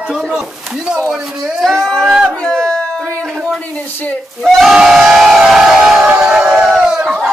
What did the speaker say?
You know what it is. 3 in the morning and shit.